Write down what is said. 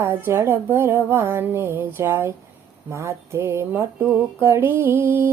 જળ ભરવાને જાય. માથે મટુકડી.